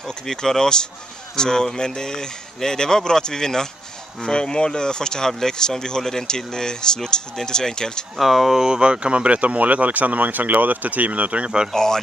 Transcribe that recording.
Och vi klarar oss. Så, men det var bra att vi vinner. För mål första halvlek som vi håller den till slut. Det är inte så enkelt. Ja, och vad kan man berätta om målet? Alexander Magnusson glad efter 10 minuter ungefär. Ja,